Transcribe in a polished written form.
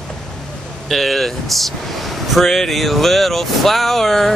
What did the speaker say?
It's pretty little flower.